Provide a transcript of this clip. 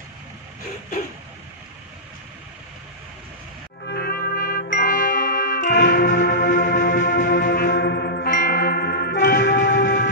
(no speech)